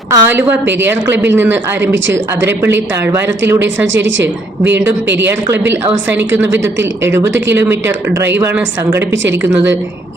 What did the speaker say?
ആലുവ പെരിയാർ ക്ലബിൽ നിന്ന് ആരംഭിച്ച് അതിരപ്പള്ളി താഴ്വാരത്തിലൂടെ സഞ്ചരിച്ച് വീണ്ടും പെരിയാർ ക്ലബിൽ അവസാനിക്കുന്ന വിധത്തിൽ 70 കിലോമീറ്റർ ഡ്രൈവാണ് സംഘടിപ്പിച്ചിരിക്കുന്നത്.